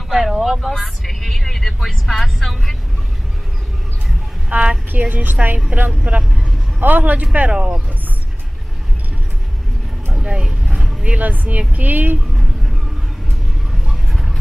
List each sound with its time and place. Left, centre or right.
0.1 s vehicle: centre
4.5 s a woman's voice: centre
4.9 s a woman's voice: right
5.7 s a woman's voice: right
7.3 s speech: right
10.2 s vehicle: centre
10.8 s a sound: centre
11.1 s a woman's voice: right
14.1 s vehicle: centre